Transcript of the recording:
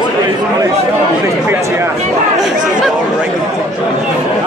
Please, please, picture.